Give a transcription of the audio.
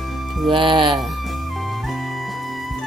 2.